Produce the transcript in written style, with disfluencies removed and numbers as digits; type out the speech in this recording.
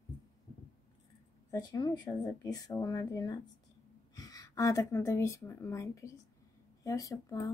Зачем я сейчас записывала на 12? А, так надо весь майн перес. Я все понял.